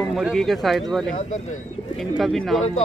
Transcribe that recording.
मुर्गी के साइज़ वाले, इनका भी नाम।